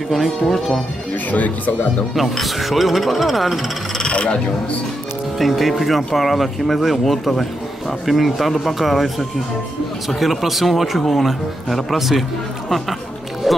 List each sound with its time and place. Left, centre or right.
0.1 s speech: centre
2.1 s speech: centre
4.1 s a sound: left
5.4 s speech: centre
13.5 s music: centre